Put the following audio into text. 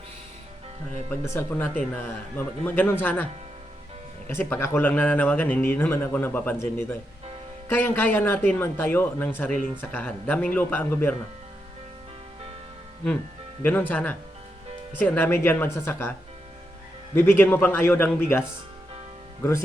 Ay, pagdasal po natin na ganun sana. Eh, kasi pag ako lang nananawagan, hindi naman ako napapansin dito eh. Kayang-kaya natin magtayo ng sariling sakahan. Daming lupa ang gobyerno. Ganun sana. Kasi ang dami diyan magsasaka. Bibigyan mo pang ayodang bigas, grocery.